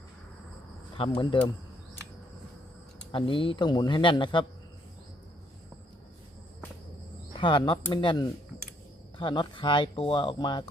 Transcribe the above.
ทำเหมือนเดิม อันนี้ต้องหมุนให้แน่นนะครับ ถ้าน็อตไม่แน่น ถ้าน็อตคลายตัวออกมา